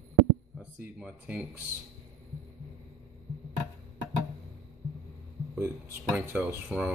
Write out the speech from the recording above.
I seed my tanks with springtails from